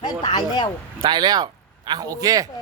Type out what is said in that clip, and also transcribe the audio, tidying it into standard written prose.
แฟนตายแล้ว ตายแล้วอ่ะโอเค